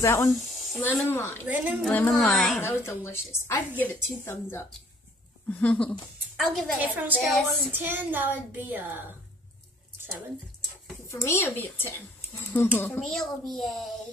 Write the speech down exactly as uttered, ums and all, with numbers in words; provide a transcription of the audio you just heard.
That one? Lemon lime. Lemon, Lemon lime. That was delicious. I'd give it two thumbs up. I'll give it like Okay, from scale one to ten, that would be a seven. For me, it'd be a ten. For me, it will be a.